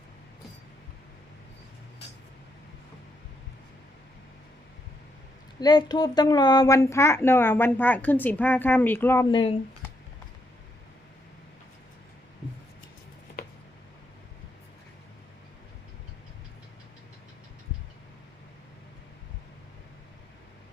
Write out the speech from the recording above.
เลขทูบต้องรอวันพระเนอะวันพระขึ้น15 ค่ำอีกรอบหนึ่ง